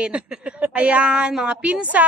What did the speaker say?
Ayan, mga pinsan.